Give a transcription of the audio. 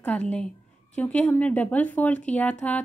कर लें, क्योंकि हमने डबल फोल्ड किया था।